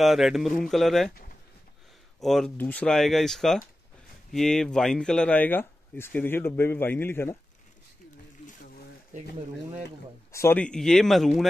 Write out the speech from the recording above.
Red maroon colour है और दूसरा आएगा इसका ये वाइन कलर आएगा। इसके देखिए डब्बे में वाइन ही लिखा ना, एक मरून है एक वाइन, सॉरी ये मरून।